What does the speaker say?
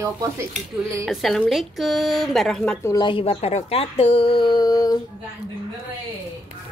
Apa sih judule? Assalamualaikum warahmatullahi wabarakatuh. Enggak denger.